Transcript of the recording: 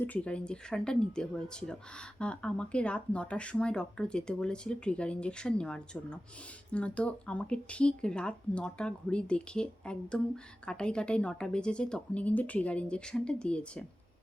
Trigger ইঞ্জেকশানটা নিতে হয়েছিল। আমাকে রাত 9টার সময় ডক্টর যেতে বলেছিল ট্রিগার ইঞ্জেকশান নেওয়ার জন্য। তো আমাকে ঠিক রাত 9টা ঘড়ি দেখে একদম কাটাই কাটাই 9টা বেজেছে, তখনই কিন্তু ট্রিগার ইঞ্জেকশানটা দিয়েছে।